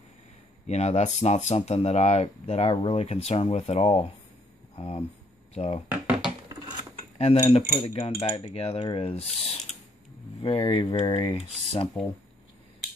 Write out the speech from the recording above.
You know, that's not something that I really concerned with at all. And then to put the gun back together is very, very simple.